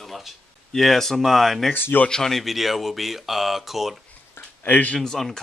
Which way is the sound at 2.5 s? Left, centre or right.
Centre.